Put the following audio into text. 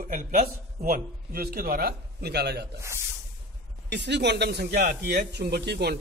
L plus 1, जो इसके द्वारा निकाला जाता है। तीसरी क्वांटम संख्या आती है चुंबकीय।